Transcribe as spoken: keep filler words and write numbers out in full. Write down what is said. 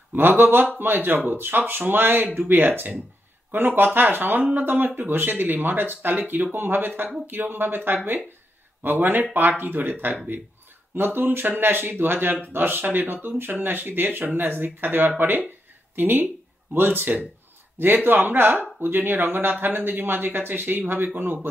ভগবতময় জগৎ, সব সময় ডুবে আছেন। কোনো কথা সামান্যতম একটু ঘষে দিলে মহারাজ তাহলে কিরকম ভাবে থাকবো, কিরকম ভাবে থাকবে, ভগবানের পাটি ধরে থাকবে। নতুন সন্ন্যাসী দু হাজার দশ সালে নতুন সন্ন্যাসীদের সন্ন্যাস দীক্ষা দেওয়ার পরে তিনি বলছেন, যেহেতু আমরা পূজনীয় রঙ্গনাথানন্দজি মাঝের কাছে সেইভাবে কোনো